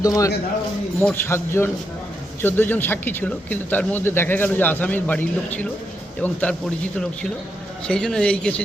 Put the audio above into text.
তোমার মোট 7 জন, 14 জন সাক্ষী ছিল, কিন্তু তার মধ্যে দেখা গেল যে আসামির বাড়ির লোক ছিল এবং তার পরিচিত লোক ছিল। সেই জন্য এই কেসে।